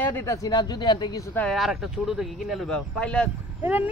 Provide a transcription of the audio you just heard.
দিতাছি না, যদি আনতে কিছু তাই আর একটা ছোট দেখি কিনে লইবা পাইলে। এটা।